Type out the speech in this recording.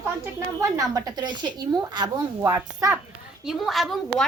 Contact নাম্বারটাতে রয়েছে imo এবং WhatsApp, imo এবং।